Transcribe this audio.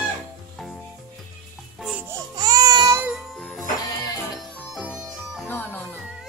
No, no, no.